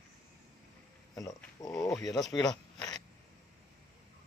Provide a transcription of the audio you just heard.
കണ്ടോ? ഓ, എന്നാ സ്പീഡാ.